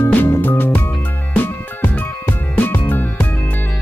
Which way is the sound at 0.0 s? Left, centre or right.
Left.